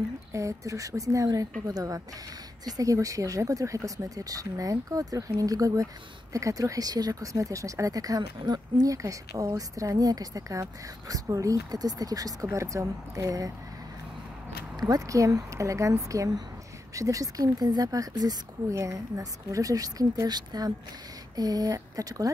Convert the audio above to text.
Łysina Aurelia pogodowa. Coś takiego świeżego, trochę kosmetycznego, trochę miękkiego, jakby taka trochę świeża kosmetyczność, ale taka, no nie jakaś ostra, nie jakaś taka pospolita, to jest takie wszystko bardzo gładkie, eleganckie. Przede wszystkim ten zapach zyskuje na skórze, przede wszystkim też ta czekolada.